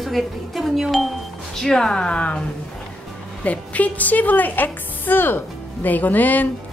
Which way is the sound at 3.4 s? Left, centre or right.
Left.